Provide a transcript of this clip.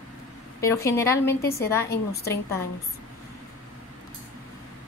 Pero generalmente se da en los 30 años.